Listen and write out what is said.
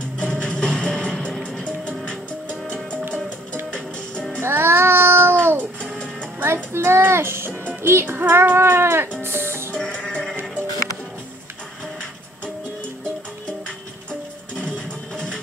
Ow! My flesh! It hurts!